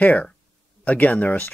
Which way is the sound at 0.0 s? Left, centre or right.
Left.